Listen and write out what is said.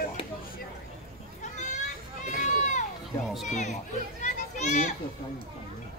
Come on, Scooby.